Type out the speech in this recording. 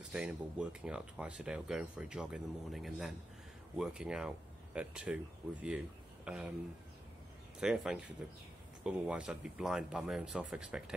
Sustainable working out twice a day or going for a jog in the morning and then working out at 2 with you. So yeah, thank you for the... Otherwise I'd be blind by my own self-expectations.